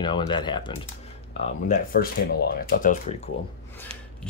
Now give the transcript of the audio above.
When that happened. When that first came along, I thought that was pretty cool.